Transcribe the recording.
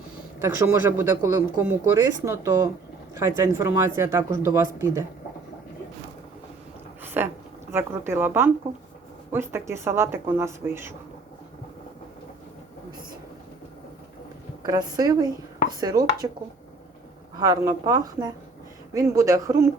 Так що, може, буде коли кому корисно, то хай ця інформація також до вас піде. Все, закрутила банку. Ось такий салатик у нас вийшов. Ось. Красивий, в сиропчику, гарно пахне. Він буде хрумкий.